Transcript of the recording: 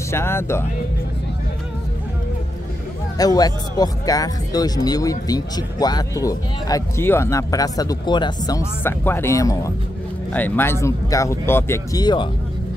Fechado, ó. É o Expocar 2024, aqui, ó, na Praça do Coração, Saquarema, ó. Aí, mais um carro top aqui, ó.